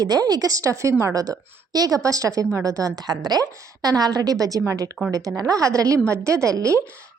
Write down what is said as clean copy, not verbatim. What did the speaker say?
ಇದೆ. ಈಗ ಸ್ಟಫಿಂಗ್ ಮಾಡೋದು ಹೇಗಪ್ಪ ಸ್ಟಫಿಂಗ್ ಮಾಡೋದು ಅಂತ ಅಂದರೆ, ನಾನು ಆಲ್ರೆಡಿ ಬಜ್ಜಿ ಮಾಡಿಟ್ಕೊಂಡಿದ್ದೀನಲ್ಲ, ಅದರಲ್ಲಿ ಮಧ್ಯದಲ್ಲಿ.